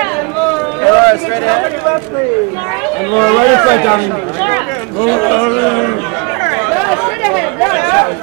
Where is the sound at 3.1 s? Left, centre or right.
Centre.